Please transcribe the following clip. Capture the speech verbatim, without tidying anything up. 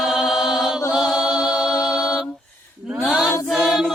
Над землею.